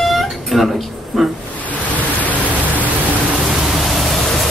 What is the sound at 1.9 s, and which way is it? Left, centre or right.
Pink noise, left.